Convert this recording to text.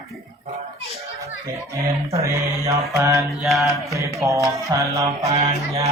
Indriyapaññatti puggalapaññatti.